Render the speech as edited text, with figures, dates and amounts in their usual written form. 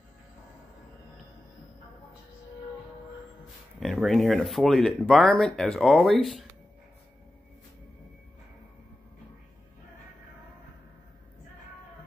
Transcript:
And we're in here in a fully lit environment, as always.